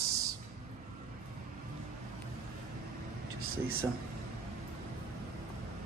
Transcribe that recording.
Just see some.